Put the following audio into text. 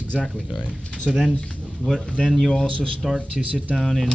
Exactly. Right. So then, then you also start to sit down and